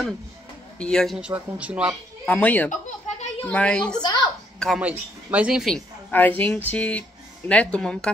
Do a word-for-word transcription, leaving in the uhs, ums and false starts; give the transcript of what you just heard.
E a gente vai continuar amanhã. Mas calma aí. Mas enfim, a gente, né, tomamos café.